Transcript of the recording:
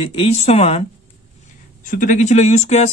H সমান সূত্রটা কি ছিল? You square.